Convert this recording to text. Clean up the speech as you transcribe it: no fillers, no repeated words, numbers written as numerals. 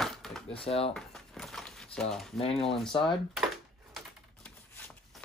Take this out. It's a manual inside.